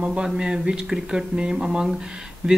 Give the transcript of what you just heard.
Islamabad में है। Which cricket name among